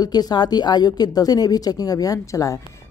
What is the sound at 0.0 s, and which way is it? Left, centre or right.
A woman's voice, left.